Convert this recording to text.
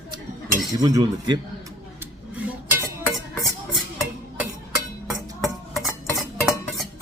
그런 기분 좋은 느낌?